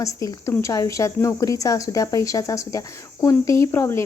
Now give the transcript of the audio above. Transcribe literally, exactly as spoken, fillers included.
असतील तुमच्या आयुष्यात, नोकरीचा असू द्या, पैशाचा असू द्या, कोणतेही प्रॉब्लेम.